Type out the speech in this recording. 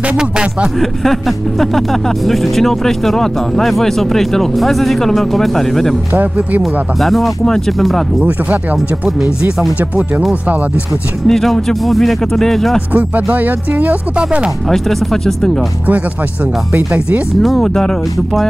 De mult pe asta. Nu știu, cine oprește roata? N-ai voie să oprești deloc. Hai să zică lumea în comentarii, vedem. Tu ai oprit primul roata. Dar nu acum începem, Radu. Nu știu, frate, eu am început, mi-ai zis, am început, eu nu stau la discuții. Nici nu am început bine că tu ne ești. Scurg pe doi, eu cu tabela. Aici trebuie să facem stânga. Cum e că-ți faci stânga? Pe interzis? Nu, dar după aia.